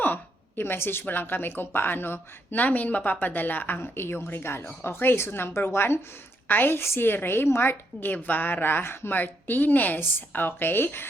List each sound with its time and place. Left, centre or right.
0.0 s a sound: left
0.6 s speech: left
3.8 s a woman's voice: left
6.5 s a woman's voice: left
6.8 s a woman's voice: left